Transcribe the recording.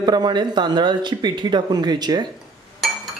प्रमाणे तांदळाची पिठी टाकून घ्यायची आहे.